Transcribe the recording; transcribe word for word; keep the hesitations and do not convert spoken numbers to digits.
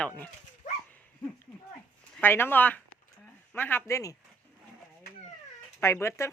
วนี่ ไปน้ำบ่ มาหับเด้นี่ ไปเบิดเทิง